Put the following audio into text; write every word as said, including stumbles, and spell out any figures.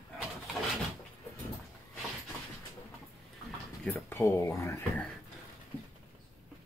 Now let's see. Get a pull on it here.